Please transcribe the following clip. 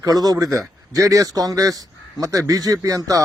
ಕಳೆದೋಗ್ಬಿಟ್ಟಿದೆ. JDS, Congress ಮತ್ತೆ BJP ಅಂತ.